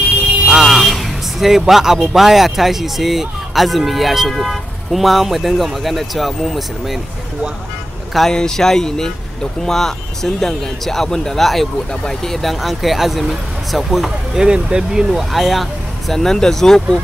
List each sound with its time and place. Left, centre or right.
0.5 s music: centre
2.1 s speech: centre
8.3 s speech: centre
14.4 s speech: centre
15.3 s speech: centre